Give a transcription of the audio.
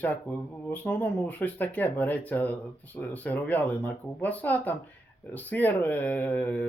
Всяку, в основному щось таке береться, сиров'ялина ковбаса, там, сир.